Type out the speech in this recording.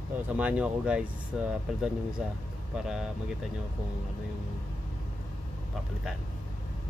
So samahan nyo ako guys, palitan yung isa para makita nyo kung ano yung papalitan.